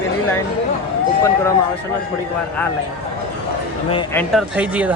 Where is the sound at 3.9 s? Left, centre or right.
Centre.